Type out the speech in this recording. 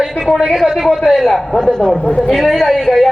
ಐದು ಕೋಣೆಗೆ ಗತಿ ಗೋತ್ರ ಇಲ್ಲ. ಮತ್ತೆಂತ ಮಾಡ್ತಾರೆ? ಇಲ್ಲ ಇಲ್ಲ, ಈಗ.